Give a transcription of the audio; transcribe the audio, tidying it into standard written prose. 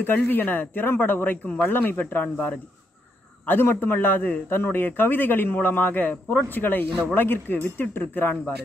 கல்வி என திறம்பட உரைக்கும் வல்லமை பெற்றான் பாரதி. அது மட்டுமல்லாது தன்னுடைய கவிதைகளின் மூலமாக புரட்சிகளை இந்த உலகிற்கு வித்திட்டிருக்கிறான் பாரதி.